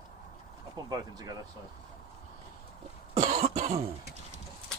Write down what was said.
I put them both in together, so.